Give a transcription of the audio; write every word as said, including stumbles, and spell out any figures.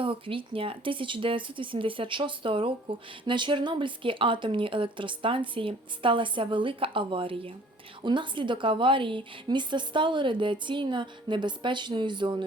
Квітня тисяча дев'ятсот вісімдесят шостого року на Чорнобильській атомній електростанції сталася велика аварія. Унаслідок аварії місто стало радіаційно небезпечною зоною.